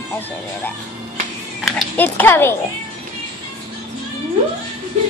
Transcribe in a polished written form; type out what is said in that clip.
I should do that. It's coming.